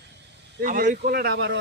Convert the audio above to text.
আবার ওই কলাটা আবার।